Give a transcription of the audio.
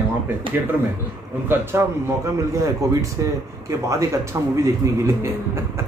वहाँ पे थिएटर में। उनका अच्छा मौका मिल गया है कोविड से के बाद एक अच्छा मूवी देखने के लिए।